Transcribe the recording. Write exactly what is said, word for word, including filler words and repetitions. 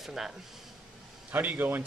From that. How do you go into